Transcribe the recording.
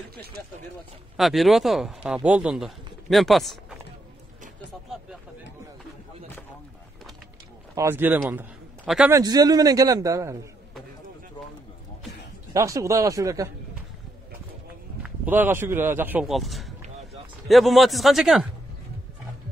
А, берип атабы? А, болду онда. Мен пас. Сатылат биякта. Аз келем анда. Ака, мен 150 менен келем да. Жакшы, кудайга шүгүр, ака. Кудайга шүгүр, жакшы болуп калдык. Бул Матиз канча экен?